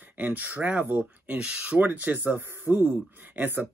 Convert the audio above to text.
And travel and shortages of food and